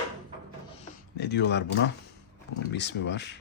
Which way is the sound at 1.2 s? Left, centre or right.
Left.